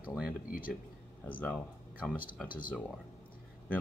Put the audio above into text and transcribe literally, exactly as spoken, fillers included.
The land of Egypt, as thou comest unto Zoar. Then.